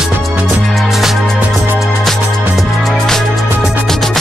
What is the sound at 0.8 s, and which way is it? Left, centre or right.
Music, centre.